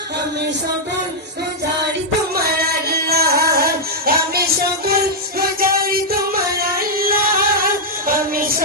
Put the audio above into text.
আমি সকল গুজারি তোমার আল্লাহ, আমি সকল গুজারি তোমার আল্লাহ, আমি।